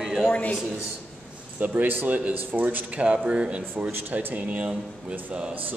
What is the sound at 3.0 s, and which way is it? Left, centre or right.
Speech, right.